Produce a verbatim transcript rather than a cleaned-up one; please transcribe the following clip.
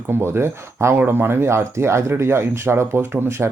இருக்கும்போது அவங்களோட மனைவி ஆர்த்தி அதிரடியாக இன்ஸ்டாவில் போஸ்ட் ஒன்று ஷேர்.